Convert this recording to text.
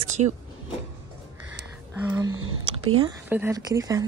It's cute. But yeah, for the Hello Kitty fans.